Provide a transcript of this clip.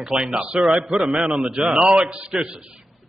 Cleaned up. Sir, I put a man on the job. No excuses.